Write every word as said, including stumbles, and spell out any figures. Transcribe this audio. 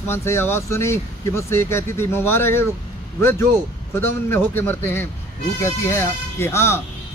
आसमान से आवाज़ सुनी कि मुझसे ये कहती थी, मुबारक है वे जो खुदावंद में होके मरते हैं। रूह कहती है कि हाँ।